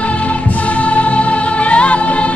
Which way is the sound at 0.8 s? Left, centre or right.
Left.